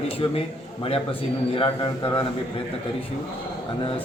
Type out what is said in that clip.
મળીશું અમે, મળ્યા પછી એનું નિરાકરણ કરવાના અમે પ્રયત્ન કરીશું અને.